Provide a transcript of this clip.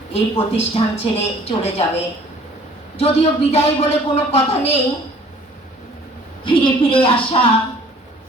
এই প্রতিষ্ঠান ছেড়ে চলে যাবে। যদিও বিদায় বলে কোনো কথা নেই, ফিরে ফিরে আসা।